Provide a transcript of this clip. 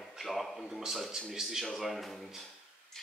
Klar, und du musst halt ziemlich sicher sein und.